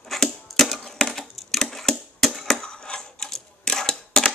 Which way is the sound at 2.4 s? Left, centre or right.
Centre.